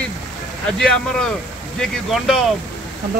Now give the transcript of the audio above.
ଆଜି ଆମର ଯିଏକି ଗଣ୍ଡ।